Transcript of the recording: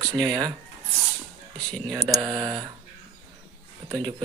Boxnya ya. Di sini ada petunjuk.